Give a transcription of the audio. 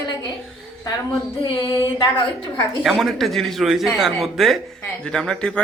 লাগে তার মধ্যে, দাঁড়াও একটু ভাবি। এমন একটা জিনিস রয়েছে তার মধ্যে যেটা আমরা টেপা।